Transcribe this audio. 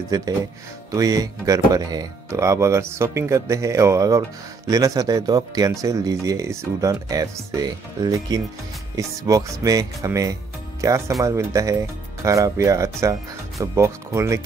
है तो ये घर पर है। तो आप अगर शॉपिंग करते हैं और अगर लेना चाहते हैं तो आप ध्यान से लीजिए इस उड़ान ऐप से। लेकिन इस बॉक्स में हमें क्या सामान मिलता है, ख़राब या अच्छा, तो बॉक्स खोलने।